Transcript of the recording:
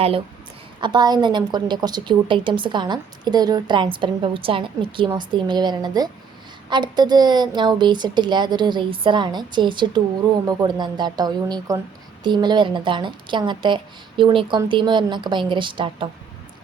Hello, അപ്പോൾ ആദ്യം തന്നെ നമുക്ക് ഇതിന്റെ കുറച്ച് ക്യൂട്ട് ഐറ്റംസ് കാണാം. ഇതൊരു ട്രാൻസ്പെറൻറ്റ് പൗച്ചാണ്, മിക്കി മൗസ് തീമിൽ വരണത്. അടുത്തത് ഞാൻ ഉപയോഗിച്ചിട്ടില്ല, ഇതൊരു റേസറാണ്. ചേച്ചി ടൂറ് പോകുമ്പോൾ കൊടുക്കുന്ന എന്താട്ടോ, യൂണിക്കോൺ തീമിൽ വരുന്നതാണ്. എനിക്ക് അങ്ങനത്തെ യൂണിക്കോൺ തീം വരുന്നതൊക്കെ ഭയങ്കര ഇഷ്ടമാണ് കേട്ടോ.